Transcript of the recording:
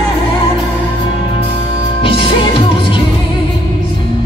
He saved those kings.